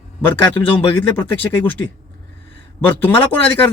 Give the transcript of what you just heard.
बरं, काय तुम्ही जाऊन बघितले प्रत्यक्ष काही गोष्टी? बरं, तुम्हाला कोण अधिकार?